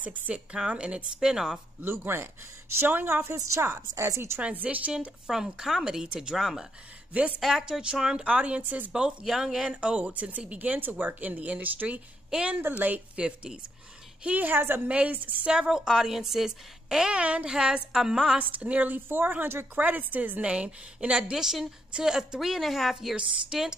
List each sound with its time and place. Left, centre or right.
0.0 s a woman's voice: centre
1.8 s a woman's voice: right
3.9 s a woman's voice: right
4.4 s speech: right
5.3 s a woman's voice: centre
7.1 s speech: right
7.3 s a woman's voice: centre
7.8 s speech: centre
8.9 s speech: centre
14.2 s a woman's voice: right
15.4 s a woman's voice: centre
18.4 s speech: right
18.9 s a woman's voice: right; by 23.7 s centre